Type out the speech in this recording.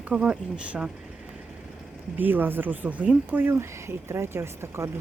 Інша біла з розовинкою. І третя ось така.